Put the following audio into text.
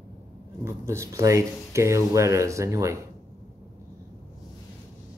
Was played Gale Weathers anyway.